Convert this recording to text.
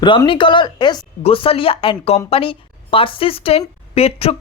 Ramniklal S Gosalia and company, Persistent Petro.